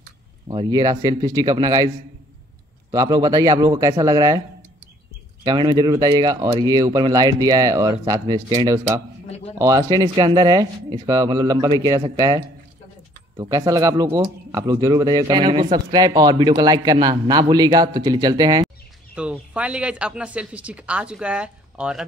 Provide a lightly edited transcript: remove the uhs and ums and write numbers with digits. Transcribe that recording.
और ये रहा सेल्फी स्टिक अपना गाइज। तो आप लोग बताइए आप लोगों को कैसा लग रहा है, कमेंट में ज़रूर बताइएगा। और ये ऊपर में लाइट दिया है और साथ में स्टैंड है उसका, और स्टैंड इसके अंदर है, इसका मतलब लंबा भी किया जा सकता है। तो कैसा लगा आप लोगों को, आप लोग जरूर बताइएगा कमेंट में। चैनल को सब्सक्राइब और वीडियो को लाइक करना ना भूलिएगा। तो चलिए चलते हैं। तो फाइनली गाइज अपना सेल्फी स्टिक आ चुका है और।